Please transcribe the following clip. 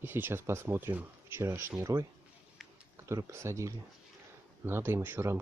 И сейчас посмотрим вчерашний рой, который посадили. Надо им еще рамки.